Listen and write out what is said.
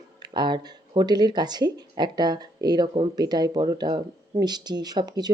আর হোটেলের কাছেই একটা এইরকম পেটাই পরোটা, মিষ্টি সব কিছু।